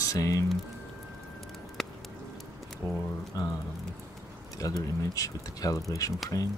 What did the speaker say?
Same for the other image with the calibration frame.